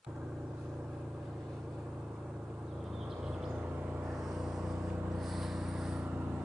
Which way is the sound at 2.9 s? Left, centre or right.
Centre.